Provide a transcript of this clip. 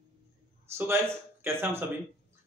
So guys, कैसे हम सभी?